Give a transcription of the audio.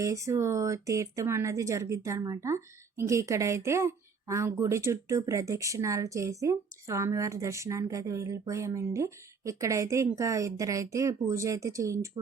Days తీర్థం అన్నది జరిగిద్ది అనమాట. ఇంక ఇక్కడైతే గుడి చుట్టూ ప్రదక్షిణాలు చేసి స్వామివారి దర్శనానికి అయితే వెళ్ళిపోయామండి. ఇక్కడైతే ఇంకా ఇద్దరైతే పూజ అయితే చేయించుకుంటున్నారు.